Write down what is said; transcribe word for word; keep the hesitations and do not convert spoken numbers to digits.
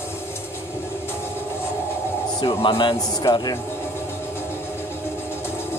See what my man's has got here.